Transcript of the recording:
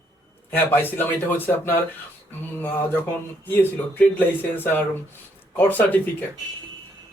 হ্যাঁ, পাইছিলাম। এটা হচ্ছে আপনার যখন ইয়ে ছিল, ট্রেড লাইসেন্স আর কট সার্টিফিকেট।